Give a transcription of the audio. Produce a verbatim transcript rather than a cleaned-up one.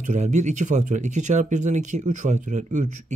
Faktöriyel bir, iki faktöriyel iki çarpı birden iki, üç faktöriyel üç,